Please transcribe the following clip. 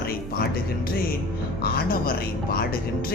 பாடுகின்றேன், ஆனவரை பாடுகின்றேன்.